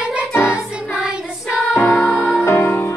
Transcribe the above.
That doesn't mind the snow.